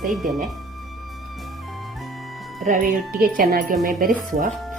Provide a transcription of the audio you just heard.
ಇದ್ದೇನೆ. ರವೆಯೊಟ್ಟಿಗೆ ಚೆನ್ನಾಗಿ ಒಮ್ಮೆ ಬೆರೆಸುವ.